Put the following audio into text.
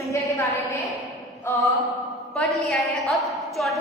संख्या के बारे में पढ़ लिया है। अब चौथा।